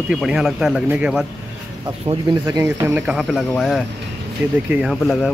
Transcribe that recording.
ही बढ़िया लगता है लगने के बाद, आप सोच भी नहीं सकेंगे इसमें हमने कहाँ पे लगवाया है। ये देखिए यहाँ पे लगा।